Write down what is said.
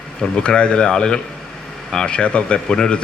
പ്രമുഖരായ ചില ആളുകൾ ആ ക്ഷേത്രത്തെ.